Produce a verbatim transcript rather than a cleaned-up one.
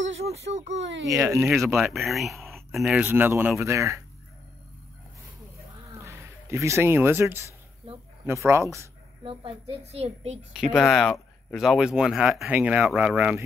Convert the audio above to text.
This one's so good. Yeah, and here's a blackberry. And there's another one over there. Oh, wow. Have you seen any lizards? Nope. No frogs? Nope, I did see a big spider. Keep an eye out. There's always one ha hanging out right around here.